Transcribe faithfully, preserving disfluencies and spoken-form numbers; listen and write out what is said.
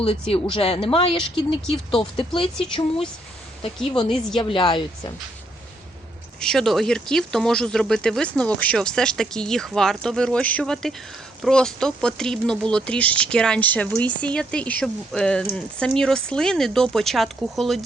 Вулиці вже немає шкідників, то в теплиці чомусь такі вони з'являються. Щодо огірків, то можу зробити висновок, що все ж таки їх варто вирощувати. Просто потрібно було трішечки раніше висіяти, і щоб е, самі рослини до початку холодів.